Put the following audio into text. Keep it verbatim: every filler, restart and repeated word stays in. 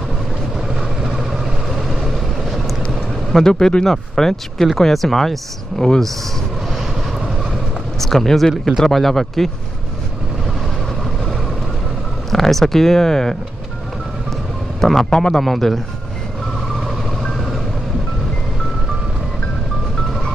Mandei o Pedro ir na frente, porque ele conhece mais os, os caminhos, ele, ele trabalhava aqui. Ah, isso aqui é... tá na palma da mão dele.